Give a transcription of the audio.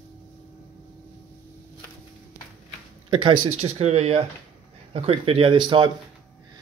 Okay, so it's just going to be a quick video this time.